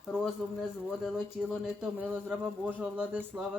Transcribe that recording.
Розум не зводило, тіло не томило з раба Божого Владислава.